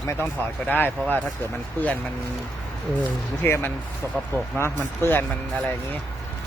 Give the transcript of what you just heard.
ไม่ต้องถอดก็ได้ เพราะว่าถ้าเกิดมันเปื้อนมัน เออ กรุงเทพมันสกปรกเนาะมันเปื้อนมันอะไรอย่างนี้